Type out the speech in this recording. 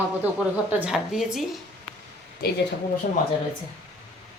পথে উপরে ঘরটা ঝাড় দিয়েছি, এই যে ঠাকুর বাসন মাজা রয়েছে।